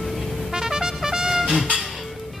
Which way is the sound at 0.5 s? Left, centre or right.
Centre.